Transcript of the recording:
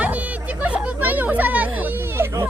아니, 찍고 싶으면 빨리 오셔야지.